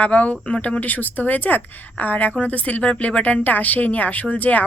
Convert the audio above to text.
বাবাও মোটামুটি সুস্থ হয়ে যাক। আর এখনও তো সিলভার প্লে বাটনটা আসেইনি, আসল যে।